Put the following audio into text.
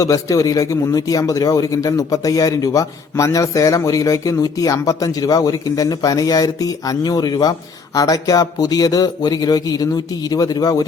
Best ഒരു കിലോയ്ക്ക് 350 രൂപ, ഒരു ക്വിന്റൽ 35,000 രൂപ. മഞ്ഞൾ സേലം ഒരു കിലോയ്ക്ക് 155 രൂപ, ഒരു ക്വിന്റലിന് 15,500 രൂപ. അടയ്ക്ക പുതിയത് ഒരു കിലോയ്ക്ക് 220 രൂപ, ഒരു